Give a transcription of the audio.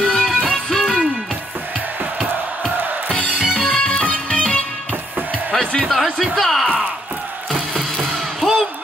박수! 할 수 있다, 할 수 있다! 홈!